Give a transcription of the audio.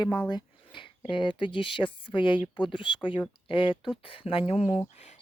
Тоді ще з своєю подружкою. Тут на ньому.